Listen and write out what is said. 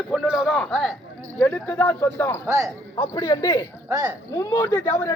பொண்ணுலோகம் எனக்குதான் சொந்தம் அப்படி என்று மும்மூர்த்தி தேவர்.